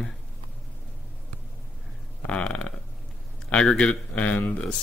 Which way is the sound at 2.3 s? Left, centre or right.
Centre.